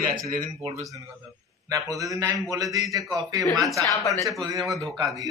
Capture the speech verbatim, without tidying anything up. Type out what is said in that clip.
ঠিক আছে, যেদিন পড়বে সেদিন কথা হবে। না, প্রতিদিন আমি বলে দিই যে কফি মা চা করছে, প্রতিদিন আমাকে ধোকা দিয়ে।